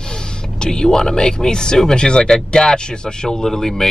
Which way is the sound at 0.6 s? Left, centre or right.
Centre.